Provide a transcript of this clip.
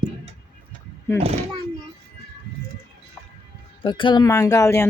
Hı. Gel anne. Bakalım mangal.